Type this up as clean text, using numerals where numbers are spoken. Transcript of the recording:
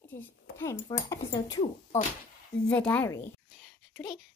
It is time for episode 2 of The Diary. Today,